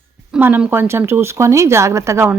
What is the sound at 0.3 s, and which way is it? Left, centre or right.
Speech, right.